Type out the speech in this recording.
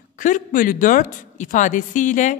40 bölü 4 ifadesiyle